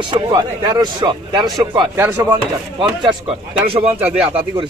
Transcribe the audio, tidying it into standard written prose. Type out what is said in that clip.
1300 কয়, 1300, 1300 কয়, 1350, 50 কয়, 1350 দিয়ে আতাতি করে।